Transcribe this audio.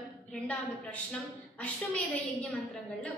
ரெண்டாவது பிரஷ்னம், அஸ்வமேத யஜ்ஞ மந்திரங்கள்ல.